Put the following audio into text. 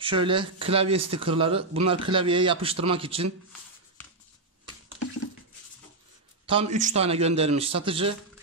Şöyle klavye stickerları. Bunlar klavyeye yapıştırmak için. Tam 3 tane göndermiş satıcı.